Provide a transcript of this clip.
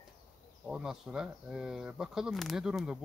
Ondan sonra bakalım ne durumda.